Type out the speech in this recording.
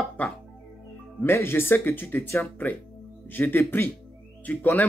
Pas, mais je sais que tu te tiens prêt. Je te prie, tu connais.